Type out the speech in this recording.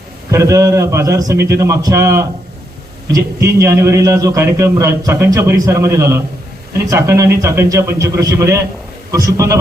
खरं तर बाजार समितीनं मागच्या म्हणजे 3 जानेवारीला जो कार्यक्रम चाकणच्या परिसरामध्ये झाला आणि चाकण आणि चाकणच्या पंचक्रोशीमध्ये कृषी उत्पन्न.